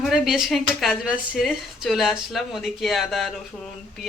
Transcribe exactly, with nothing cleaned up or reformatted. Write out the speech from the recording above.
ঘরে বেশ খানিকটা কাজ বাজ সেরে চলে আসলাম। ওদিকে আদা রসুন।